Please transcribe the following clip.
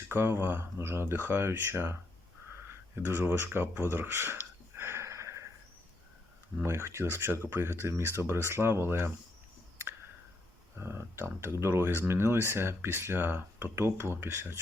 Цікава, дуже надихаюча і дуже важка подорож. Ми хотіли спочатку поїхати в місто Борислав, але там так дороги змінилися після потопу, після